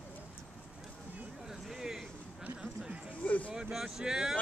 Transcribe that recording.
Forward march, yeah.